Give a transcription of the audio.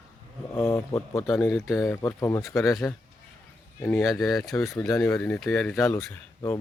પોતપોતાની રીતે પરફોર્મન્સ કરે છે. એની આજે 26મી જાન્યુઆરીની તૈયારી ચાલુ છે. તો.